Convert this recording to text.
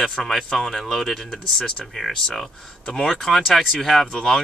From my phone and load it into the system here. So the more contacts you have, the longer